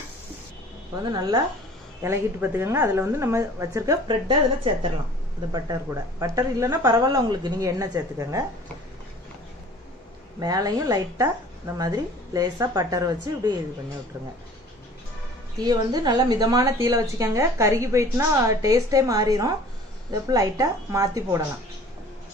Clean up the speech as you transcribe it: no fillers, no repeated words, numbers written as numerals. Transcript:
இப்போ வந்து நல்லா இலகிட்டு பார்த்துக்கோங்க. அதில் வந்து நம்ம வச்சுருக்க ப்ரெட்டை அதில் சேர்த்துடலாம். இந்த பட்டர் கூட, பட்டர் இல்லைன்னா பரவாயில்ல உங்களுக்கு, நீங்கள் எண்ணெய் சேர்த்துக்கோங்க. மேலேயும் லைட்டாக இந்த மாதிரி லேசாக பட்டர் வச்சு இப்படி இது பண்ணி விட்ருங்க. தீயை வந்து நல்லா மிதமான தீயில வச்சுக்கோங்க. கருகி போயிட்டுனா டேஸ்ட்டே மாறிடும். இதை லைட்டாக மாற்றி போடலாம்.